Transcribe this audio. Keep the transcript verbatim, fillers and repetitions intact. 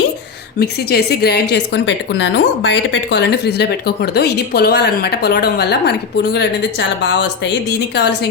Mixie చేసి grind చేసుకొని పెట్టుకున్నాను. బయట పెట్టుకోవాలంటే ఫ్రిడ్జ్లో పెట్టుకోకూడదు. ఇది పొలవాలన్నమాట. పొలవడం వల్ల మనకి పునుగులు అనేది చాలా బాగా వస్తాయి. దీనికి కావాల్సిన